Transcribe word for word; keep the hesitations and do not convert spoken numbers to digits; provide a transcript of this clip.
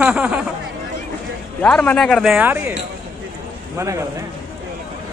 यार मना कर दें यार, ये मना कर दें।